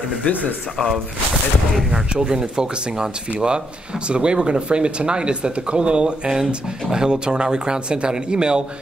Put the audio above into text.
In the business of educating our children and focusing on Tefillah. So the way we're going to frame it tonight is that the Kollel and Hillel Torah and Ari Crown sent out an email.